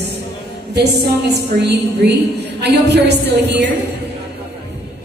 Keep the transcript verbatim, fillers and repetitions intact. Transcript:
This song is for you, Bree. I hope you're still here.